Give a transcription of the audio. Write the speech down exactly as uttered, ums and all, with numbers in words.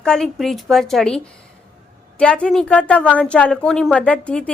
તાત્કાલિક બ્રિજ પર ચડી ત્યાંથી નીકળતા વાહન ચાલકોની મદદથી.